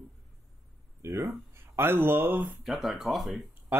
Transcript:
You? I love... Got that coffee.